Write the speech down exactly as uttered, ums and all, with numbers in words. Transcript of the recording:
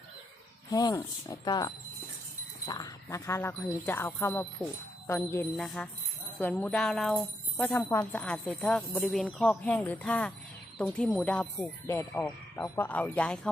แห้งแล้วก็ สะอาดนะคะ เราก็ถึงจะเอาเข้ามาผูกตอนเย็นนะคะ ส่วนหมูดาวเราก็ทำความสะอาดเสร็จถ้าบริเวณคอกแห้งหรือถ้าตรงที่หมูดาวผูกแดดออก เราก็เอาย้ายเข้า